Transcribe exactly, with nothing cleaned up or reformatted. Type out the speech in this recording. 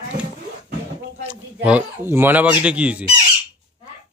ময়না পাখিটা কি হয়েছে?